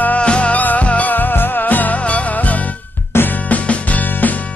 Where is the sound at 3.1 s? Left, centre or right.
Left.